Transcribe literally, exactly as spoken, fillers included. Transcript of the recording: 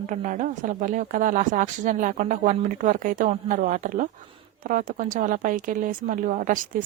ఉంటున్నాడు. అసలు భలే కదా, అలా ఆక్సిజన్ లేకుండా వన్ మినిట్ వరకు అయితే ఉంటున్నారు వాటర్లో. తర్వాత కొంచెం అలా పైకి వెళ్ళేసి మళ్ళీ రెస్ట్.